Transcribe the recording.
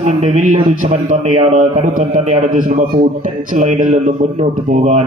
വില്ലടിച്ചവൻ തന്നെയാണ്, കരുത്തൻ തന്നെയാണ്. Jersey number 4 touch ലൈനിൽ നിന്നും മുന്നോട്ട് പോകാൻ.